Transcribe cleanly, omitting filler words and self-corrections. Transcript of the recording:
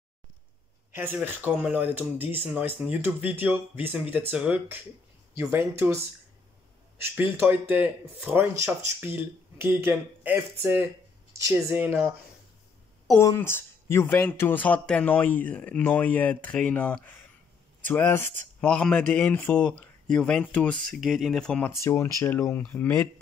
Herzlich willkommen, Leute, zum diesem neuesten YouTube-Video. Wir sind wieder zurück. Juventus spielt heute Freundschaftsspiel gegen FC Cesena und Juventus hat der neue Trainer. Zuerst machen wir die Info: Juventus geht in der Formationsstellung mit.